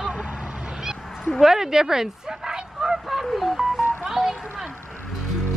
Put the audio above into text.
What a difference. My poor puppy. Molly, come on.